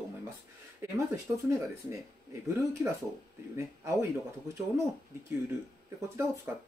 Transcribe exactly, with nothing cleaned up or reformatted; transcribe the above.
思います。えー、まずひとつめがですね、ブルーキュラソーっていうね、青い色が特徴のリキュール。で、こちらを使っ